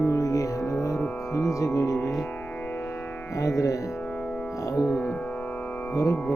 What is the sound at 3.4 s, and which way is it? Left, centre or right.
Music, left.